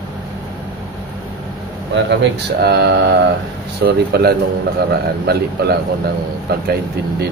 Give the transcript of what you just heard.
Mga kamigs, sorry pala nung nakaraan, mali pala ako ng pagkaintindi.